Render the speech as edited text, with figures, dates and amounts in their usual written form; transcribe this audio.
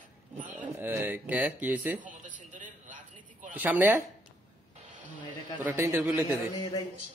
কে কি হয়েছে? সামনে আয়, তোর একটা ইন্টারভিউ লইতে দে।